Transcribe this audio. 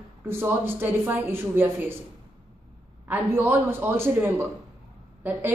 to solve this terrifying issue we are facing. And we all must also remember that